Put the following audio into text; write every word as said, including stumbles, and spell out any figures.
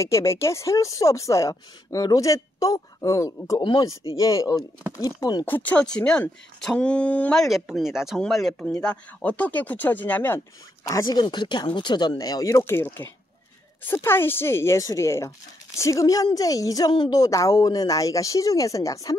개, 몇 개 셀 수 없어요. 어, 로젯도 어, 그, 뭐, 예, 어, 이쁜 굳혀지면 정말 예쁩니다. 정말 예쁩니다. 어떻게 굳혀지냐면 아직은 그렇게 안 굳혀졌네요. 이렇게 이렇게 스파이시 예술이에요. 지금 현재 이 정도 나오는 아이가 시중에서는 약 삼.